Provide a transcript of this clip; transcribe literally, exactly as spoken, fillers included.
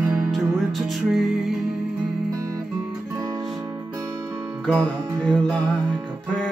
Two winter trees got up here like a pair.